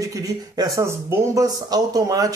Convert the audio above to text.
Adquirir essas bombas automáticas.